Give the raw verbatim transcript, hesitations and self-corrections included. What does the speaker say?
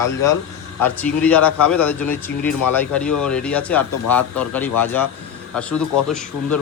ঝাল ঝাল। আর চিংড়ি যারা খাবে তাদের জন্য এই চিংড়ির মালাইকারিও রেডি আছে। আর তো ভাত, তরকারি, ভাজা, আর শুধু কত সুন্দর।